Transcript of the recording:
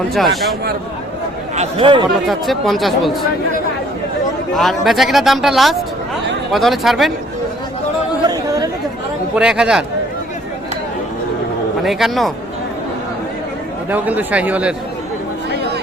50, 56 চাচ্ছে, 50 বলছে। আর বেচা কেনার দামটা লাস্ট কত হলে ছাড়বেন? উপরে 1000, মানে 51। এটাও কিন্তু শাহিওয়ালের।